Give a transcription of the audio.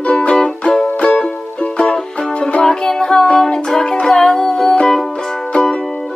From walking home and talking loud.